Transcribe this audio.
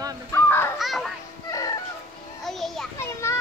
Oh yeah.